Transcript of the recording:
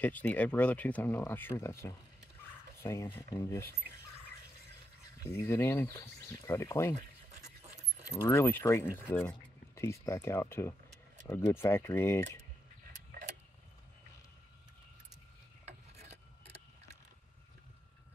Catch the every other tooth. I'm not sure that's a saying, and just ease it in and cut it clean. Really straightens the teeth back out to a good factory edge.